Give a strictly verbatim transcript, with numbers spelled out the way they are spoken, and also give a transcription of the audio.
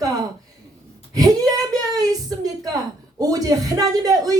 행위에 매여 있습니까? 오직 하나님의 의.